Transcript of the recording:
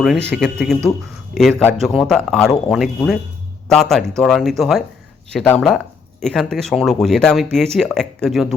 করে নিই, সেক্ষেত্রে কিন্তু এর কার্যক্ষমতা আরও অনেক গুণে তাড়াতাড়ি ত্বরান্বিত হয়। সেটা আমরা এখান থেকে সংগ্রহ করছি। এটা আমি পেয়েছি এক।